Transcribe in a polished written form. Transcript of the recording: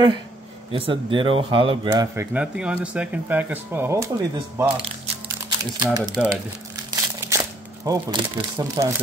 It's a Ditto holographic. Nothing on the second pack as well. Hopefully this box is not a dud. Hopefully, because sometimes